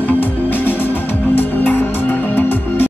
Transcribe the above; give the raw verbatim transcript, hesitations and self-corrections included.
(no speech)